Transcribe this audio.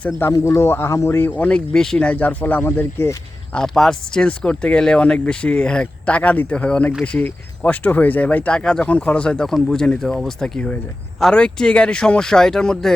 দামগুলো আহামরি অনেক বেশি নেয়, যার ফলে আমাদেরকে পার্টস চেঞ্জ করতে গেলে অনেক বেশি টাকা দিতে হয়, অনেক বেশি কষ্ট হয়ে যায় ভাই। টাকা যখন খরচ হয় তখন বুঝে নিতে অবস্থা কী হয়ে যায়। আরও একটি এই গাড়ির সমস্যা, এটার মধ্যে।